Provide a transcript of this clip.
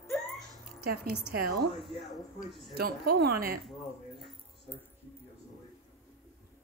Daphne's tail. Yeah, we'll probably just head back. Don't pull on it. Well, man. Sorry for keeping you up so late.